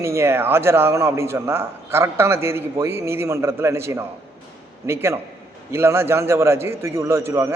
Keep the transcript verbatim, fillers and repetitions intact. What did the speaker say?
நீங்கள் ஆஜராகணும் அப்படின்னு சொன்னால் கரெக்டான தேதிக்கு போய் நீதிமன்றத்தில் என்ன செய்யணும், நிற்கணும். இல்லைன்னா ஜான் ஜெபராஜ் தூக்கி உள்ளே வச்சுருவாங்க.